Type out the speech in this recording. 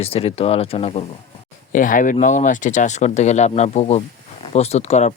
বিস্তারিত আলোচনা করব। এই হাইব্রিড মাগুর মাছটি চাষ করতে গেলে আপনার পুকুর প্রস্তুত করার।